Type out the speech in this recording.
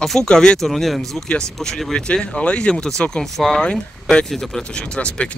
A fúka vietor, no neviem, zvuky asi počuť nebudete, ale ide mu to celkom fajn. Pekne to pretočil, teraz pekne.